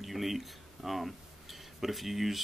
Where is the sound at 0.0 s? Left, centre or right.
Centre.